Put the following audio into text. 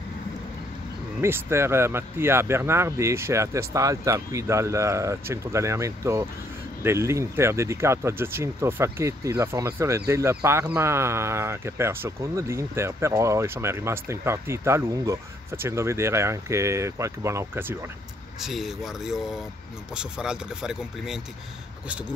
Mister Mattia Bernardi esce a testa alta qui dal centro d'allenamento dell'Inter dedicato a Giacinto Facchetti, la formazione del Parma che ha perso con l'Inter, però insomma è rimasta in partita a lungo facendo vedere anche qualche buona occasione. Sì, guarda, io non posso fare altro che fare complimenti a questo gruppo.